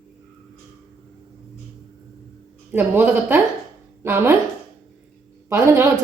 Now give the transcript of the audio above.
இந்த மோதகத்தை நாம் 15 நாள் வச்சு.